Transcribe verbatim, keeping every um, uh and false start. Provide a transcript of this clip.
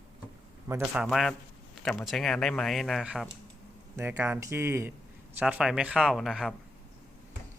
มันจะสามารถกลับมาใช้งานได้ไหมนะครับ ในการที่ชาร์จไฟไม่เข้านะครับ